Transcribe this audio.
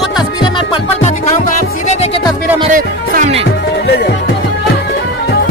तस्वीरें मैं पल पल का दिखाऊंगा, आप सीधे देखिए तस्वीरें हमारे सामने।